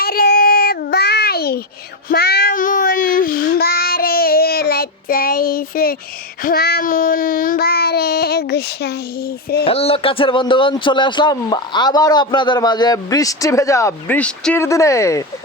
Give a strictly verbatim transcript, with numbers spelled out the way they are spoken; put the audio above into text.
আরে ভাই, মামুন বারে লাচাইছে, মামুন বারে গুসাইছে। হ্যালো কাছের বন্ধুগণ, চলে আসলাম আবারও আপনাদের মাঝে বৃষ্টি ভেজা বৃষ্টির দিনে।